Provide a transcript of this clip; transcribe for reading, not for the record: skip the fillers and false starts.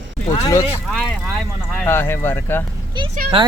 पोचलोच. हाय हाय म्हणा, हाय. हा आहे बारका. हाय.